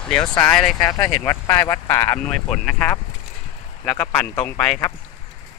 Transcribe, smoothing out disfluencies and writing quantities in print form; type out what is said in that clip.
เลี้ยวซ้ายเลยครับ ถ้าเห็นวัดป้ายวัดป่าอำนวยผลนะครับ แล้วก็ปั่นตรงไปครับ